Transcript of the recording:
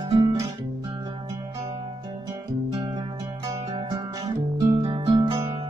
(no speech)